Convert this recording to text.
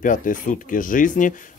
Пятые сутки жизни.